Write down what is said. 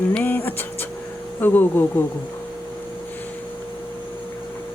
네, 아차, 아차. 어구, 어구, 어구, 어구.